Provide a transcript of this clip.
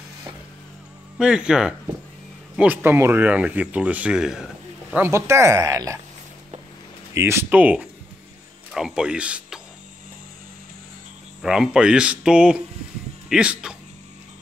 Mikä? Musta murjaanikin tuli siihen. Rampo täällä. Istuu. Rampo istuu. Rampo istuu. Istu.